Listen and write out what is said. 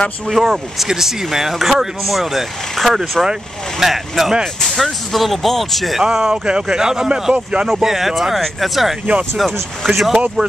Absolutely horrible. It's good to see you, man. I hope you have a great Memorial Day. Curtis, right? Matt, no. Matt. Curtis is the little bald shit. Oh, okay. I met both of y'all. I know both of y'all. That's all right. That's all right. Y'all too, because you both wear